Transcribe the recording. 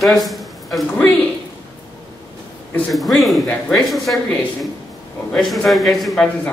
Thus, agreeing is agreeing that racial segregation, or racial segregation by design,